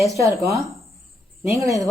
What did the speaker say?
டேஸ்ட்டாக இருக்கும். நீங்களும் இது.